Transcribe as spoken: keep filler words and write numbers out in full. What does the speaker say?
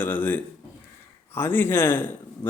அதிக.